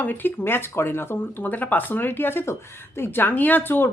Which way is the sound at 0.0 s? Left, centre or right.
Left.